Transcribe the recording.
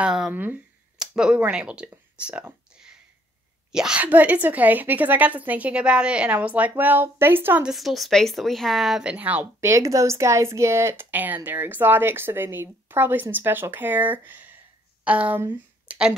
But we weren't able to, so yeah, but it's okay, because I got to thinking about it, and I was like, well, based on this little space that we have and how big those guys get, and they're exotic, so they need probably some special care, and